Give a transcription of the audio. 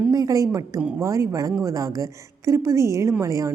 நன்மைகளை மட்டும் வாரி வழங்குவதாக திருப்பதி ஏழுமலையான்.